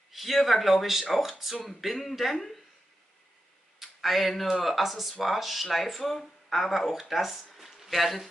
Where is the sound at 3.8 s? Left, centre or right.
Centre.